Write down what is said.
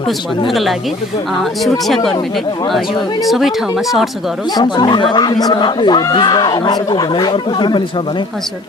भन्नका लागि सुरक्षाकर्मीले यो सबै ठाउँमा सर्च गरोस् भन्ने माग पनि छ। उहाँहरूको भनाइ अर्को के पनि छ भने। हजुर।